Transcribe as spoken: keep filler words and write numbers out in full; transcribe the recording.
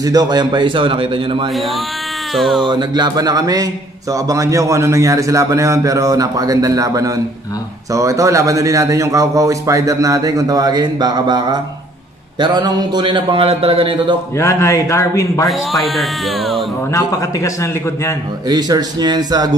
Si Doc, ayan pa isa, nakita nyo naman yan. So, naglaban na kami. So, abangan nyo kung ano nangyari sa laban na yun. Pero napakagandang laban nun. Ah. So, ito, laban ulit natin yung Cow Cow Spider natin, kung tawagin, baka-baka. Pero anong tunay na pangalan talaga nito, Doc? Yan ay Darwin Bark Spider. Yun. Oh, napakatigas ng likod niyan. Oh, research nyo yan sa